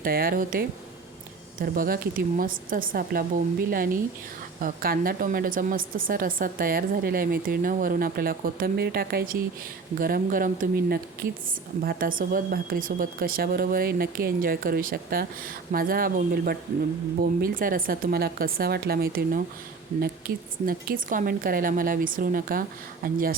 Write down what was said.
तयार होते. तर बघा किती मस्त असा आपला बोंबील आणि कांदा टोमॅटोचा मस्त असा रस्सा तयार झालेला आहे मैत्रिणींनो. वरून आपल्याला कोथिंबीर टाकायची. गरम गरम तुम्ही नक्कीच भातासोबत, भाकरीसोबत, कशाबरोबरही नक्की एन्जॉय करू शकता. माझा हा बोंबीलचा रस्सा तुम्हाला कसा वाटला मैत्रिणींनो, नक्कीच नक्कीच कॉमेंट करायला मला विसरू नका. आणि जास्त.